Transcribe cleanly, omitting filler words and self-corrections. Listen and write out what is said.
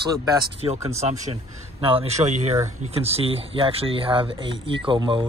Absolute best fuel consumption. Now let me show you here. You can see you actually have a eco mode.